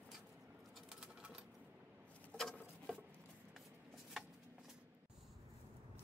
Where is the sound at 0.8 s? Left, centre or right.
Centre.